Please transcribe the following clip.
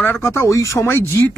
করার কথা ওই সময় জি।